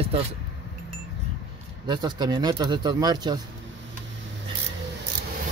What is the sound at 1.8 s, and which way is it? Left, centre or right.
Speech, centre.